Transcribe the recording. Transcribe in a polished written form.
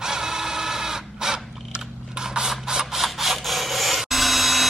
(no speech)